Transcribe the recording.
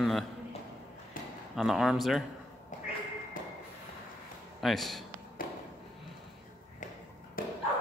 On the arms there. Nice.